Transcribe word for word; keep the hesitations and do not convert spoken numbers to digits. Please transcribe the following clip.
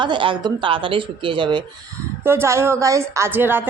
একদম তাড়াতাড়ি শুকিয়ে যাবে। তো যাই হোক গাইস, আজকে রাতে।